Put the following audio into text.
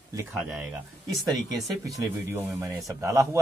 लिखा जाएगा। इस तरीके से पिछले वीडियो में मैंने सब डाला हुआ।